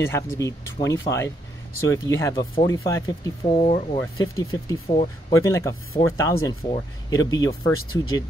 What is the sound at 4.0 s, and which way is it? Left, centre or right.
Speech, centre.